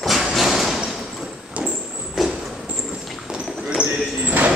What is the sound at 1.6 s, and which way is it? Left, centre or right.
Walk, right.